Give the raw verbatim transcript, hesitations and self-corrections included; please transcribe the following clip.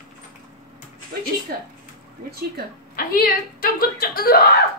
Where's Chica? Where's Chica? I hear.